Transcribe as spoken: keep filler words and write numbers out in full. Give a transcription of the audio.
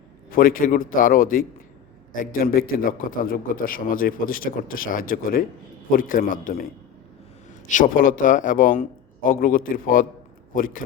পরীক্ষার গুরুত্ব আরও অধিক। একজন ব্যক্তির দক্ষতা, যোগ্যতা সমাজে প্রতিষ্ঠা করতে সাহায্য করে পরীক্ষার মাধ্যমে। সফলতা এবং অগ্রগতির পথ পরীক্ষার।